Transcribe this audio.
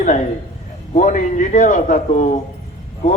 नाही. कोण इंजिनियर होता तो, कोण.